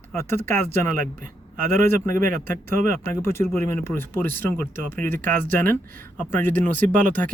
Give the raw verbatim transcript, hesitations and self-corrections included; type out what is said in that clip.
অর্থাৎ কাজ জানা লাগবে। আদারওয়াইজ আপনাকে বেকার থাকতে হবে, আপনাকে প্রচুর পরিমাণে পরিশ্রম করতে হবে। আপনি যদি কাজ জানেন, আপনার যদি নসিব ভালো থাকে।